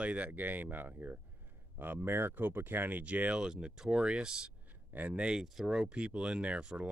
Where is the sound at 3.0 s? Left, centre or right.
Right.